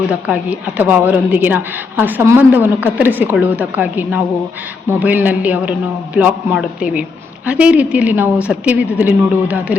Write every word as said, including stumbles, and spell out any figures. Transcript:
ವುದಕ್ಕಾಗಿ ಅಥವಾ ಅವರೊಂದಿಗಿನ ಆ ಸಂಬಂಧವನ್ನು ಕತ್ತರಿಸಿಕೊಳ್ಳುವುದಕ್ಕಾಗಿ ನಾವು ಮೊಬೈಲ್ನಲ್ಲಿ ಅವರನ್ನು ಬ್ಲಾಕ್ ಮಾಡುತ್ತೇವೆ. ಅದೇ ರೀತಿಯಲ್ಲಿ ನಾವು ಸತ್ಯವೇದದಲ್ಲಿ ನೋಡುವುದಾದರೆ.